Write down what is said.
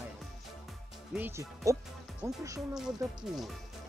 Видите? Оп, он пришел на водопой.